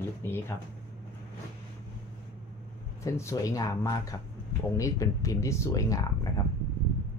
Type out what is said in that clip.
ยุคนี้ครับ เส้นสวยงามมากครับ องค์นี้เป็นพิมพ์ที่สวยงามนะครับ